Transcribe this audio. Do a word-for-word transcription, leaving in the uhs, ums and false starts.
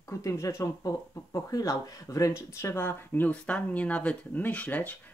ku tym rzeczom po, po, pochylał. Wręcz trzeba nieustannie nawet myśleć,